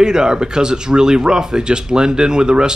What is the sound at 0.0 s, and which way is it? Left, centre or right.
Speech, right.